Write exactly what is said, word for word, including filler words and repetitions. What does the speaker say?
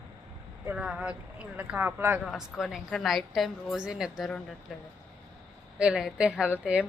ఇలా ఇలా కాపలా కాసుకొని ఇంకా నైట్ టైం రోజు నిద్ర ఉండట్లేదు. ఇలా అయితే హెల్త్ ఏం.